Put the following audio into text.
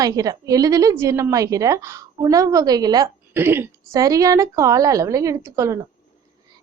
எளிதில் ஜீரணமாகிற உணவு வகைகளை சரியான கால அளவில் எடுத்துக்கொள்ளணும்.